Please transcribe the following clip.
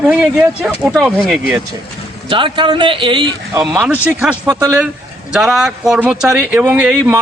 ভেঙে গিয়েছে, ওটাও ভেঙে গিয়েছে, যার কারণে এই মানসিক হাসপাতালের যারা কর্মচারী এবং এই